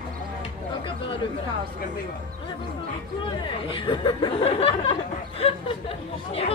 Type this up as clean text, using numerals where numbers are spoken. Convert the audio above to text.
Mamka byla dobrá. Ale on byl vykulený. Jeho